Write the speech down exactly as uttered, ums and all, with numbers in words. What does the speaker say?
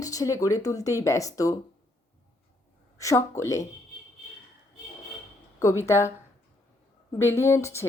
ছেলে গড়ে তুলতেই ব্যস্ত সকলে। কবিতা ব্রিলিয়েন্ট ছেলে।